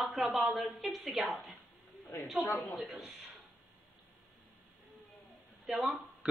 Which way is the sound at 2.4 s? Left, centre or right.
Left.